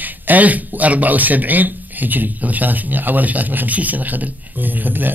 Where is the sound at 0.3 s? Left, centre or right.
Right.